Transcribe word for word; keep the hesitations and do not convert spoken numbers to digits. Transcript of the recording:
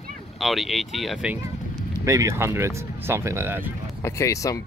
Audi eighty, I think. Maybe a hundred, something like that. Okay, some